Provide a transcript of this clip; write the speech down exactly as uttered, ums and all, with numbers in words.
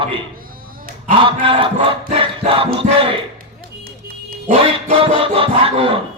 আপনারা প্রত্যেকটা বুথে ঐক্যবদ্ধ থাকুন।